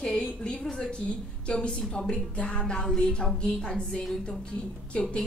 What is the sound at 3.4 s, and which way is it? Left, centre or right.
A woman's voice, left.